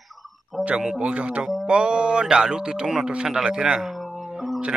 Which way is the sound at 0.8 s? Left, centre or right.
Centre.